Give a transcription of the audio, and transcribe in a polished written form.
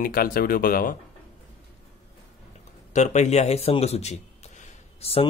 कालचा व्हिडिओ बघावा. तर पहिली आहे संघसूची. संघ.